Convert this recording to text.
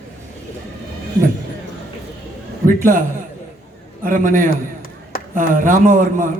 ಬನ್ನಿ. ವಿಟ್ಲ ಅರಮನೆಯ ರಾಮವರ್ಮ.